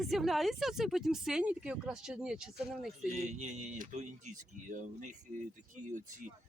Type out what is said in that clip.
З'являється оцей потім синій такий окрас, чи ні, чи це не в них синій? Ні, ні, ні, то індійські. А в них такі оці.